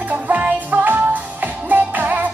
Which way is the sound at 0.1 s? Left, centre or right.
Right.